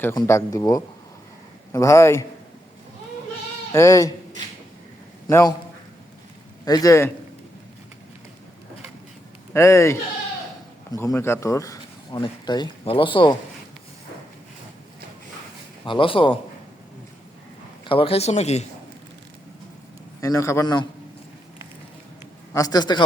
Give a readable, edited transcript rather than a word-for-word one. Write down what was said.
এখন ডাক দিব। ভাই, এই নাও, এই যে, এই ঘুমে কাতর অনেকটাই। ভালো আছো? ভালো আছো? খাবার খাইছো নাকি? এই নাও, খাবার নাও, আস্তে আস্তে খাও।